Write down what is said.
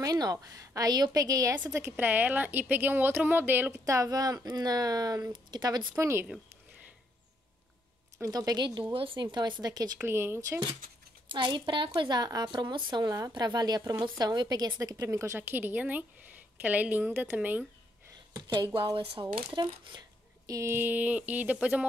Menor. Aí eu peguei essa daqui pra ela e peguei um outro modelo que tava disponível. Então, peguei duas. Então, essa daqui é de cliente. Aí, pra coisar a promoção lá, pra valer a promoção, eu peguei essa daqui pra mim, que eu já queria, né? Que ela é linda também. Que é igual essa outra. E depois eu